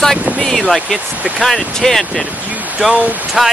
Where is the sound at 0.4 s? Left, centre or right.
Centre.